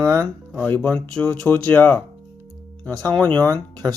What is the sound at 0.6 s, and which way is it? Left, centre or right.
Speech, left.